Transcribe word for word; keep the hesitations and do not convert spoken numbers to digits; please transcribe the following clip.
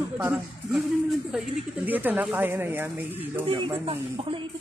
Parang, Hindi mo naman tayo. Hindi ko hindi, ito na, kaya na yan. May ilaw naman eh. Bakla, ikot.